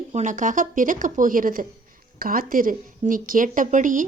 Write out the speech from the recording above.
உனக்காக பிறக்கப் போகிறது. காத்திரு, நீ கேட்டபடியே.